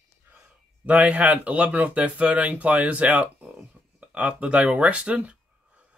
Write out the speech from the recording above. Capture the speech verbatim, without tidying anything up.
They had eleven of their thirteen players out after they were rested.